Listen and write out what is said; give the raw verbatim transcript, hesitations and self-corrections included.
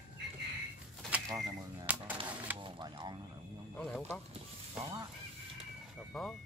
Có cái mương, có cái ống của bà nhọn nó cũng giống. Ống này không có. Có. Đâu có.